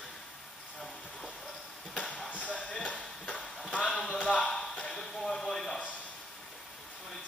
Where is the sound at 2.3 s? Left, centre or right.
Left.